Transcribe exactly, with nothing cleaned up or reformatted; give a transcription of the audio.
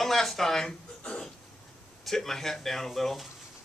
One last time, tip my hat down a little.